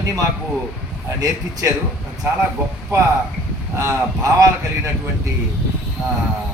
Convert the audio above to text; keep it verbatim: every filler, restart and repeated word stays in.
మాకు నేర్పించారు. చాలా గొప్ప ఆ, భావాలు కలిగినటువంటి ఆ,